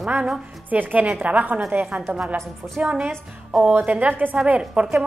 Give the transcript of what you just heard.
Mano, si es que en el trabajo no te dejan tomar las infusiones, o tendrás que saber por qué.